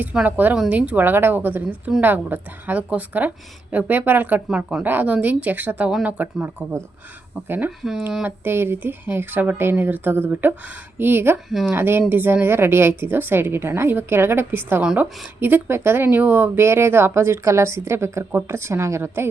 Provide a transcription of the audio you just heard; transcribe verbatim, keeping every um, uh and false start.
Stitch ಮಾಡೋಕೆ ಹೋದರೆ ಒಂದು ಇಂಚ್ ಒಳಗಡೆ ಹೋಗೋದ್ರಿಂದ ತುಂಡಾಗ್ಬಿಡುತ್ತೆ. ಅದಕ್ಕೋಸ್ಕರ ಇವಾಗ ಪೇಪರಲ್ಲಿ ಕಟ್ ಮಾಡಿಕೊಂಡ್ರೆ ಅದೊಂದು ಇಂಚ್ ಎಕ್ಸ್ಟ್ರಾ ತೊಗೊಂಡು ನಾವು ಕಟ್ ಮಾಡ್ಕೋಬೋದು, ಓಕೆನಾ? ಮತ್ತು ಈ ರೀತಿ ಎಕ್ಸ್ಟ್ರಾ ಬಟ್ಟೆ ಏನಿದ್ರು ತೆಗೆದುಬಿಟ್ಟು ಈಗ ಅದೇನು ಡಿಸೈನ್ ಇದೆ ರೆಡಿ ಆಯ್ತಿದ್ದು, ಸೈಡ್ಗೆ ಇಡೋಣ. ಇವಾಗ ಕೆಳಗಡೆ ಪೀಸ್ ತೊಗೊಂಡು ಇದಕ್ಕೆ ಬೇಕಾದರೆ ನೀವು ಬೇರೆದು ಅಪೋಸಿಟ್ ಕಲರ್ಸ್ ಇದ್ದರೆ ಬೇಕಾದ್ರೆ ಕೊಟ್ಟರೆ ಚೆನ್ನಾಗಿರುತ್ತೆ.